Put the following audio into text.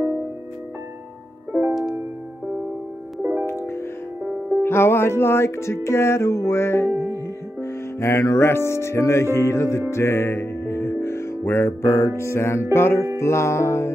How I'd like to get away and rest in the heat of the day, where birds and butterflies.